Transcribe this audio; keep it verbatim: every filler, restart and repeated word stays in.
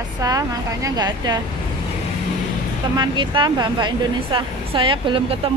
Makanya nggak ada teman kita mbak-mbak Indonesia. Saya belum ketemu.